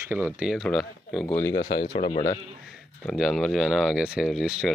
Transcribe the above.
मुश्किल होती है थोड़ा, क्योंकि गोली का साइज़ थोड़ा बड़ा है, तो जानवर जो है ना आगे से रजिस्ट।